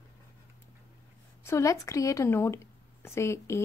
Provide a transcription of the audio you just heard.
So let's create a node, say A.